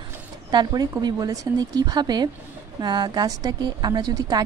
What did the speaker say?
তারপরে কবি বলেছেন যে কীভাবে গাছটাকে আমরা যদি কাটি।